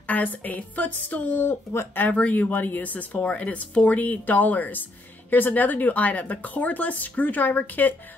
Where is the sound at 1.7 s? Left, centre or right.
Left.